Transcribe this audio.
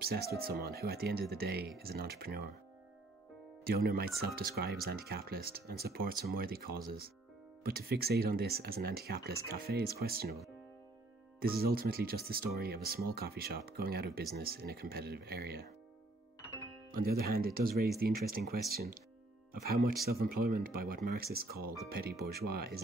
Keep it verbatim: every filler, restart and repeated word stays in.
Obsessed with someone who at the end of the day is an entrepreneur. The owner might self-describe as anti-capitalist and support some worthy causes, but to fixate on this as an anti-capitalist cafe is questionable. This is ultimately just the story of a small coffee shop going out of business in a competitive area. On the other hand, it does raise the interesting question of how much self-employment by what Marxists call the petty bourgeois is.